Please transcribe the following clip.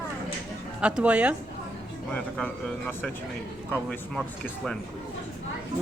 А твоя? У мене така насичений кавовий смак з кисленкою.